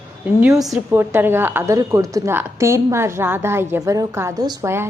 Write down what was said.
News రిపోర్టర్గా అదరు కొడుతున్న తీన్మార్ రాధా ఎవరో కాదు, స్వయాన.